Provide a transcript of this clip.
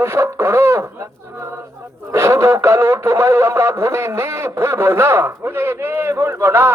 শোধ করো। শুধু কানু তোমায় আমরা ভুলিনি, ভুলবো না। ভুলিনি, ভুলবো না।